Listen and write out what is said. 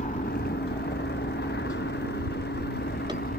(no speech)